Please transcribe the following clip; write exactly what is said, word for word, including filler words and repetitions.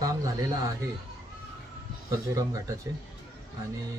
काम झालेलं आहे परशुराम घाटाचे आणि.